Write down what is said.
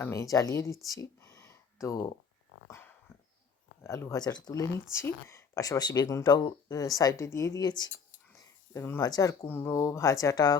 আমি জ্বালিয়ে দিচ্ছি। তো আলু ভাজাটা তুলে নিচ্ছি, পাশাপাশি বেগুনটাও সাইডে দিয়ে দিয়েছি। বেগুন ভাজা আর কুমড়ো ভাজাটা।